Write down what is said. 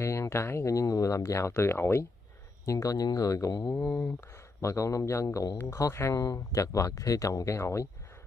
Cây ăn trái có những người làm giàu từ ổi, nhưng có những người cũng, bà con nông dân cũng khó khăn chật vật khi trồng cây ổi.